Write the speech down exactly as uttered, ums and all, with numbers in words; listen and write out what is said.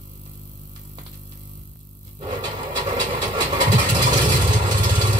(no speech)